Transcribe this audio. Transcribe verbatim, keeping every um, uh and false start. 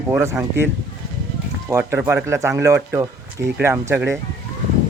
पोरं सांगतील वॉटर पार्कला चांगलं वाटतं की इकडे आमच्याकडे.